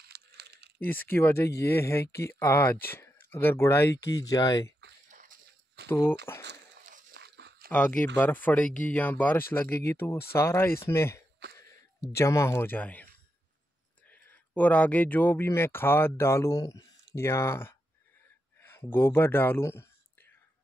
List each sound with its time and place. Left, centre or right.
0.0 s a sound: right
0.7 s speech: centre
5.1 s a sound: right
5.9 s speech: centre
6.9 s crunch: right
7.7 s speech: centre